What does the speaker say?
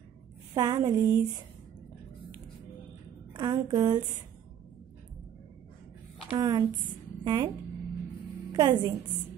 Families, uncles, aunts and cousins.